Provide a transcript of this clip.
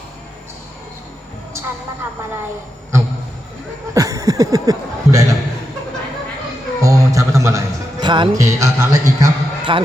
ฉันมาทำอะไร เอ้า ผู้ใดล่ะอ๋อฉันมาทำอะไร ฐาน โอเคฐานอะไรอีกครับ ฐาน